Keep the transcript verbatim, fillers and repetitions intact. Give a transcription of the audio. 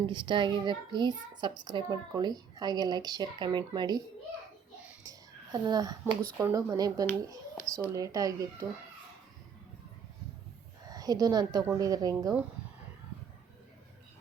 ನಿಮ್ಗೆ ಇಷ್ಟ ಆಗಿದ್ರೆ ಪ್ಲೀಸ್ ಸಬ್ಸ್ಕ್ರೈಬ್ ಮಾಡ್ಕೊಳ್ಳಿ, ಹಾಗೆ like, share, comment ಮಾಡಿ. ಅದನ್ನು ಮುಗಿಸ್ಕೊಂಡು ಮನೆಗೆ ಬಂದ್ವಿ. ಸೊ ಲೇಟಾಗಿತ್ತು. ಇದು ನಾನು ತೊಗೊಂಡಿದ್ದ ರಿಂಗು.